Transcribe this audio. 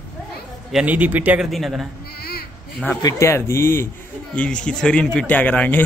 या निधि पिटिया कर दी ना तना ना पिटिया दी, ये इसकी छोरी ने पिटिया करांगे।